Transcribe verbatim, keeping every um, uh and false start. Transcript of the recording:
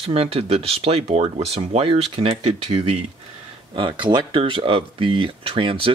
Instrumented the display board with some wires connected to the uh, collectors of the transistors.